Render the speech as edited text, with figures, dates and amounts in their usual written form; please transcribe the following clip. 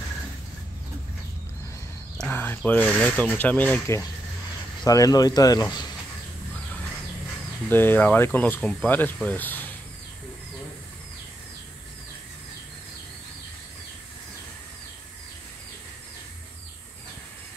Ay, pobre don Héctor, mucha, miren que saliendo ahorita de grabar con los compadres, pues.